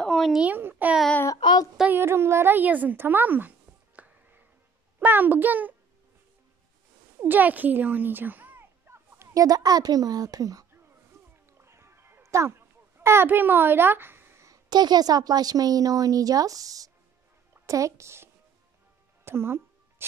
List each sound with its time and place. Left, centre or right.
0.0 s a sound: centre
0.3 s speech: centre
0.6 s a child's voice: right
1.4 s child singing: left
1.9 s a woman's voice: right
7.2 s a sound: right
9.3 s a woman's voice: right
11.6 s music: right
14.5 s a woman's voice: right
19.2 s music: right